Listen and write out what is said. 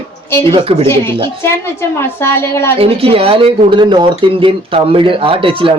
ഇവക്ക് പിടിക്കത്തില്ല. ഇച്ചാന്ന് വെച്ചാൽ മസാലകൾ. എനിക്ക് ഞാൻ കൂടുതലും നോർത്ത് ഇന്ത്യൻ, തമിഴ് ആ ടച്ചിലാണ്.